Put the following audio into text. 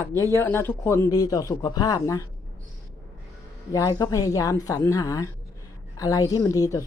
เยอะๆนะทุกคนดีต่อสุขภาพนะ ยายก็พยายามสรรหา อะไรที่มันดีต่อ